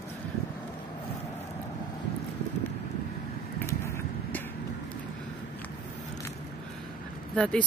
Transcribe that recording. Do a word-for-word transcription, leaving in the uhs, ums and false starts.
That is